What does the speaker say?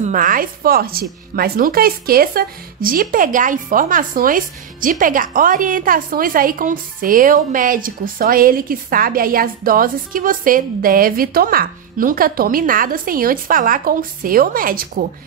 Mais forte. Mas nunca esqueça de pegar informações, de pegar orientações aí com o seu médico. Só ele que sabe aí as doses que você deve tomar. Nunca tome nada sem antes falar com o seu médico.